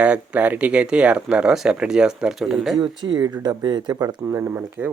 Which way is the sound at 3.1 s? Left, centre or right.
Right.